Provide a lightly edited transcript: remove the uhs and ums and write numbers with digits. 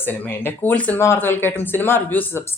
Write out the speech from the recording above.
സിനിമയുണ്ട്. കൂടുതൽ cinema വാർത്തകൾക്കായിട്ടും cinema reviews.